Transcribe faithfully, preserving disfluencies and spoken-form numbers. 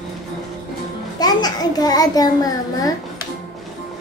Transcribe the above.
Dan agak ada mama.